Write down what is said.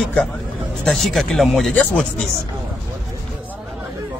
Tutashika kila mmoja. Just watch this.